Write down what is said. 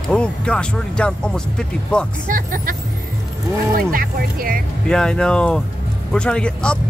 Oh gosh, we're already down almost 50 bucks. We're going backwards here. Yeah, I know. We're trying to get up.